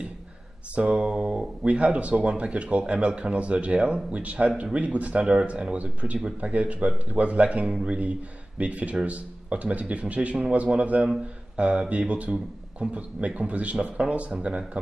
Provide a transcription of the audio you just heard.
So we had also one package called mlkernels.jl, which had really good standards and was a pretty good package, but it was lacking really big features. Automatic differentiation was one of them. Be able to make composition of kernels. I'm gonna come